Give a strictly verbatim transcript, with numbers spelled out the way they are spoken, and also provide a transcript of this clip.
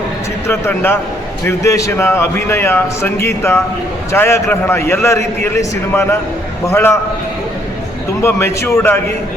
ಚಿತ್ರತಂಡ, ನಿರ್ದೇಶನ, ಅಭಿನಯ, ಸಂಗೀತ, ಛಾಯಾಗ್ರಹಣ ಎಲ್ಲ ರೀತಿಯಲ್ಲಿ ಸಿನಿಮಾನ ಬಹಳ ತುಂಬ ಮೆಚ್ಯೂರ್ಡ್ ಆಗಿ.